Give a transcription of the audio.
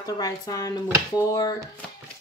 The right time to move forward.